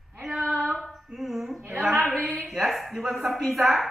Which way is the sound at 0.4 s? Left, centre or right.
Right.